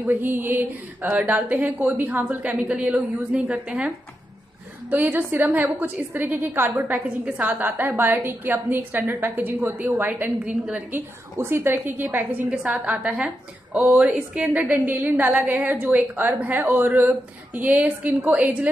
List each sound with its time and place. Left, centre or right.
0.1 s a woman's voice: right
11.3 s a woman's voice: right; by 18.7 s centre